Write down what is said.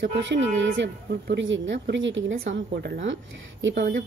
So question நீங்கள் ஈஸியாக புரிஞ்சுங்க. புரிஞ்சிட்டிங்கன்னா சம் போட்டுடலாம். இப்போ வந்து.